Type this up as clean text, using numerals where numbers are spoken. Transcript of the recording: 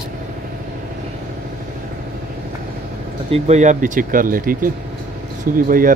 अतीक भाई आप भी चेक कर ले, ठीक है। सूफी भाई यार।